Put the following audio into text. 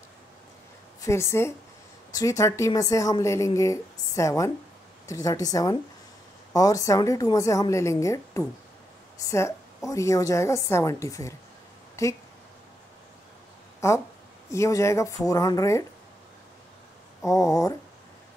फिर से 330 में से हम ले लेंगे 7, 337, और 72 में से हम ले लेंगे 2 और ये हो जाएगा 70 फिर, ठीक। अब ये हो जाएगा 400 और।